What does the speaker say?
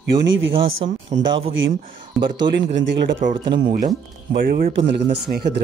യോനി വികാസം ഉണ്ടാവുകയും ബർത്തോലിൻ ഗ്രന്ഥികളുടെ പ്രവർത്തനം മൂലം വഴുവഴുപ്പ് നൽകുന്ന സ്നേഹദ്രവം.